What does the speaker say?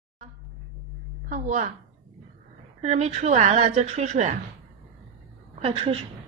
胖虎，这是没吹完了，再吹吹，快吹吹。